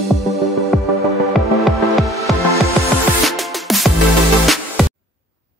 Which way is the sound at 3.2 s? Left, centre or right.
Centre.